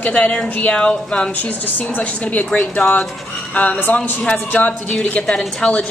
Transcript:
Get that energy out. She just seems like she's going to be a great dog. As long as she has a job to do to get that intelligence.